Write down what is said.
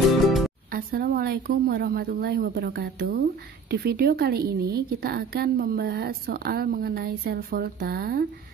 Assalamualaikum warahmatullahi wabarakatuh. Di video kali ini kita akan membahas soal mengenai sel volta.